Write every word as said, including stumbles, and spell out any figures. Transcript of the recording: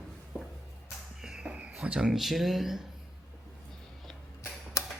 화장실.